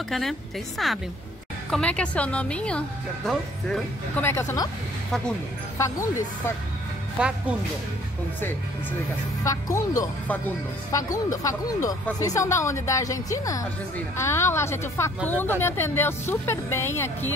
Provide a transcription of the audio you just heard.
Né? Vocês sabem. Como é que é seu nominho? Perdão? Sim. Como é que é o seu nome? Facundo. Fagundes? Facundo, com C, C de casa. Facundo? Facundo. Facundo, Facundo. Facundo. Vocês são da onde? Da Argentina? Argentina. Ah, lá, gente, o Facundo me atendeu super bem aqui.